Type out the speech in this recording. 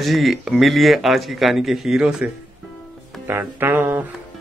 जी मिलिए आज की कहानी के हीरो से। टाटा।